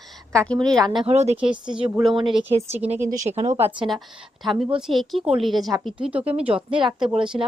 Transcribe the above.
কাকিমুনি রান্নাঘরেও দেখে এসেছে যে ভুলো মনে রেখে এসেছে কিনা, কিন্তু সেখানেও পাচ্ছে না। ঠাম্মি বলছে, এ কী করলি রে ঝাঁপি তুই, তোকে আমি যত্নে রাখতে বলেছিলাম।